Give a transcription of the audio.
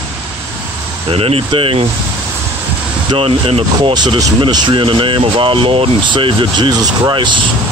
And anything done in the course of this ministry in the name of our Lord and Savior Jesus Christ.